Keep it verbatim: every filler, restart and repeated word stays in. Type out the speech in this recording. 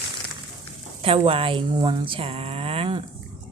ถวายงวงช้าง